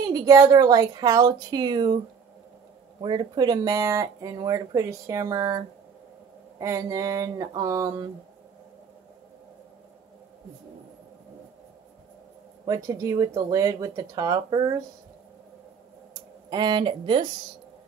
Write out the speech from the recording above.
Together, like how to, where to put a matte and where to put a shimmer, and then what to do with the lid with the toppers. And this